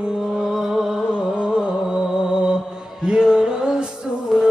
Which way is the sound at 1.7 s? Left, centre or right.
Centre.